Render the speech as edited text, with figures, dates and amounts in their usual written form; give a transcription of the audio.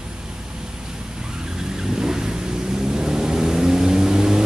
(no speech)